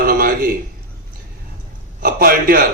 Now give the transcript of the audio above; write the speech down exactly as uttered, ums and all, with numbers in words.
காரணமாகி அப்பா என்டிஆர்.